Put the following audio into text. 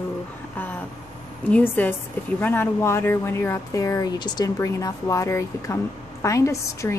Use this if you run out of water when you're up there, or you just didn't bring enough water. You could come find a stream.